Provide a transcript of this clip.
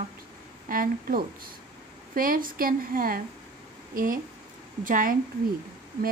And clothes. Fairs can have a giant wheel.